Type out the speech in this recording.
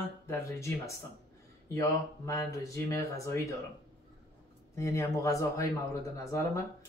در رژیم هستم یا من رژیم غذایی دارم، یعنی همون غذاهای مورد نظر من.